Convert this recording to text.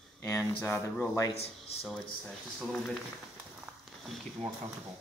And they're real light, so it's just a little bit to keep it more comfortable.